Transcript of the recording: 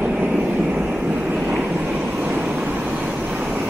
(no speech)